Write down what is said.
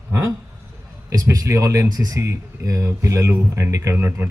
Especially all NCC పిల్లలు and ఇక్కడ ఉన్నటువంటి.